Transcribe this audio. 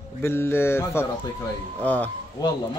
ما أقدر أعطيك رأيي. والله.